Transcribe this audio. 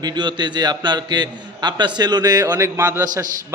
ভিডিওতে যে আপনার সেলুনে অনেক মাদ্রাসা।